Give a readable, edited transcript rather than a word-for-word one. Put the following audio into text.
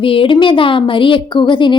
వేడి మీద మరీ ఎక్కువగా తినే.